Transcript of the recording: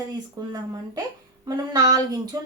తీసుకుందామంటే మనం 4 ఇంచులు.